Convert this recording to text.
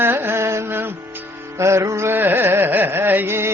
அருள்வாயே.